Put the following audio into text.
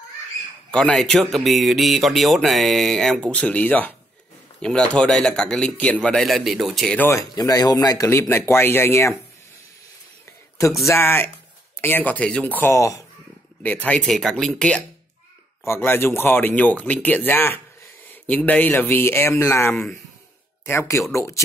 Con này trước vì đi con diode này em cũng xử lý rồi. Nhưng mà thôi, đây là cả cái linh kiện và đây là để độ chế thôi. Nhưng đây hôm nay clip này quay cho anh em. Thực ra anh em có thể dùng kho để thay thế các linh kiện, hoặc là dùng kho để nhổ các linh kiện ra. Nhưng đây là vì em làm theo kiểu độ chế.